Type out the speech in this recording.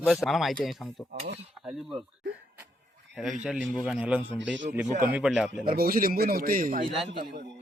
बस, मला माहिती आहे, मी सांगतो. खाली बघ. ह्याला विचार, लिंबू का न्याला सुमडी, लिंबू कमी पडले आपल्याला. अरे भाऊशी, लिंबू नव्हते.